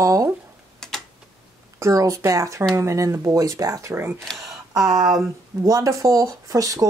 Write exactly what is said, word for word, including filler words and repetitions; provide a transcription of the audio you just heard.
Girls' bathroom and in the boys' bathroom. Um, wonderful for school.